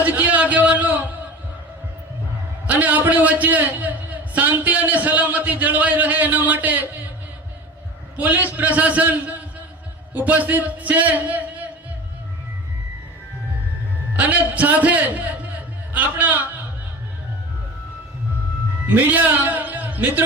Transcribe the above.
રાજકીય આગેવાનો અને આપણી વચ્ચે શાંતિ અને સલામતી જળવાઈ રહે એના માટે પોલીસ પ્રશાસન ઉપસ્થિત છે અને સાથે આપણા મીડિયા મિત્રો.